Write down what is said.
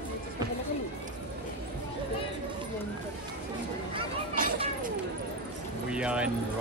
We are in.